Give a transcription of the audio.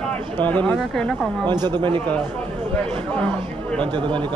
Ở cái kia nó còn Mangia domenica. Ừ. Mangia domenica.